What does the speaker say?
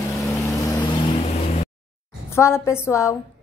Fala, pessoal!